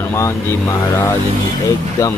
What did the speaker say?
હનુમાનજી મહારાજનું એકદમ.